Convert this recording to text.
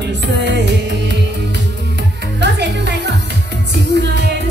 碎。多謝鐘大哥。親愛的。